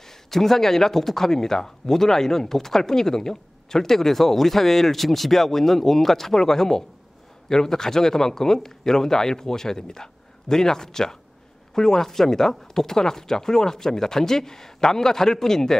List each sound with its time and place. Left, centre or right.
0.3 s speech: centre